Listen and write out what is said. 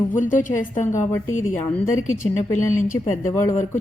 నువ్వులతో చేస్తాం కాబట్టి ఇది అందరికీ చిన్నపిల్లల నుంచి పెద్దవాళ్ళ వరకు.